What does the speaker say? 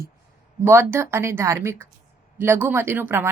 બૌદ્ધ અને ધાર્મિક લઘુમતીનું પ્રમાણ.